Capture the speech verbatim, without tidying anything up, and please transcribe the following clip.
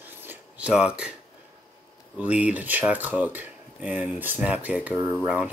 duck, lead check hook, and snap kick or round.